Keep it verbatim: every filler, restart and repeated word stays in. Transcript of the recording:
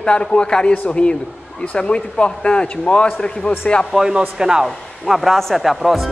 Com a carinha sorrindo. Isso é muito importante, mostra que você apoia o nosso canal. Um abraço e até a próxima.